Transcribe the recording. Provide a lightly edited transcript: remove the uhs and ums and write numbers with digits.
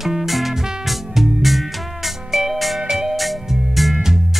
(no speech)